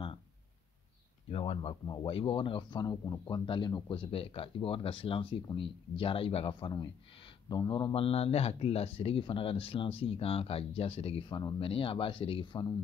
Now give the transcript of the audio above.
Iba One ma kuma wa. Iba One ka faniw kɔni kɔntalen don kosɛbɛ ka Iba One ka silence kɔni diyara Iba ka faniw ye. Donc normalement, ne hakili la, Sidiki fana ka nin silence in kan ka diya Sidiki faniw, mais ni a b'a Sidiki faniw.